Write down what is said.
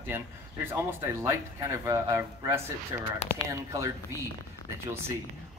In, there's almost a light kind of a russet or a tan colored V that you'll see.